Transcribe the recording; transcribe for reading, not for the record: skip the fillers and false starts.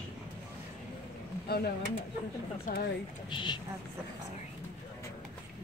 Oh no, I'm not sure. Sorry. I'm so sorry.